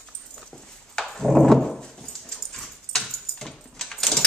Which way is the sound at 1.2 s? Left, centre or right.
Centre.